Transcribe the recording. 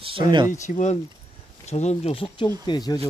설명. 이 집은 조선조 숙종 때 지어져.